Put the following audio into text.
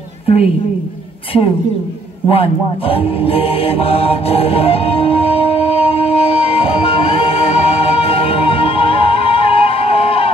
3, 2, 1. Vande Mataram.